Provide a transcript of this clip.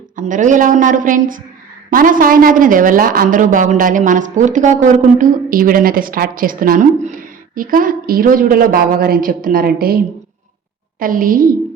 అందరూ ఎలా ఉన్నారు ఫ్రెండ్స్? మన సాయినాథుని దేవల్ల అందరూ బాగుండాలి మనస్ఫూర్తిగా కోరుకుంటూ ఈ వీడియోనైతే స్టార్ట్ చేస్తున్నాను. ఇక ఈరోజు వీడియోలో బాబాగారు ఏం చెప్తున్నారంటే, తల్లి,